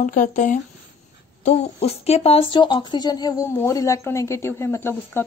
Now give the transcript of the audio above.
करते हैं तो उसके पास जो ऑक्सीजन है वो मोर इलेक्ट्रोनेगेटिव है, मतलब उसका।